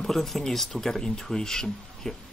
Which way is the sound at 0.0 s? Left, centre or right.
Centre.